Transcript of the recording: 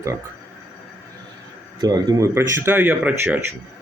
Так. Так, думаю, прочитаю я про чачу.